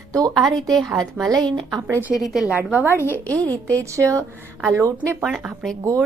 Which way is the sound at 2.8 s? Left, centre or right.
Right.